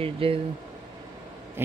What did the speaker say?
To do.